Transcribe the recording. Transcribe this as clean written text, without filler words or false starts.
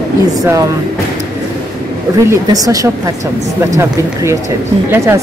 Is really the social patterns that have been created. Let us